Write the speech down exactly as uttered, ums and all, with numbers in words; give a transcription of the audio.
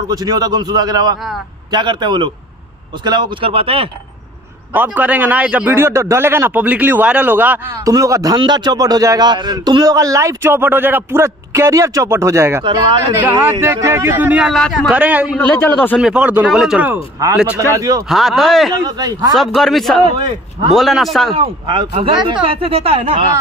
और कुछ नहीं होता गुमशुदा के अलावा। हाँ। क्या करते हैं वो लोग उसके अलावा कुछ कर पाते हैं? अब करेंगे ना, जब वीडियो डलेगा ना, पब्लिकली वायरल होगा, तुम लोगों का धंधा चौपट हो जाएगा, तुम लोगों का लाइफ चौपट हो जाएगा, पूरा कैरियर चौपट हो जाएगा। जहाँ देखेगी दुनिया लात मार करेंगे। ले चलो दोस्तों में पकड़ दोनों को, ले चलो, ले चलो। हाँ तो सब गर्मी बोला ना, अगर तू पैसे देता है ना।